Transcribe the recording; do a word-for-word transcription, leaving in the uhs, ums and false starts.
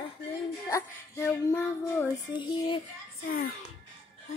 Help my voice to hear sound.